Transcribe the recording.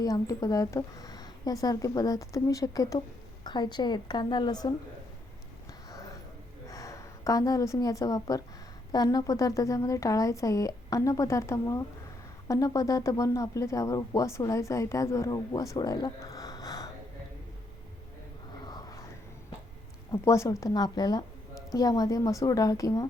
आमटी पदार्थ यासारखे पदार्थ तुम्ही शक्यतो खायचे आहेत. कांदा लसूण याचा वापर त्या अन्नपदार्थामध्ये टाळायचा आहे. अन्नपदार्थामुळं अन्नपदार्थ बनवून आपल्या त्यावर उपवास सोडायचा आहे. त्याचबरोबर उपवास सोडताना आपल्याला यामध्ये मसूर डाळ किंवा.